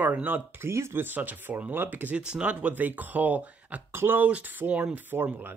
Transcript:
Are not pleased with such a formula because it's not what they call a closed form formula.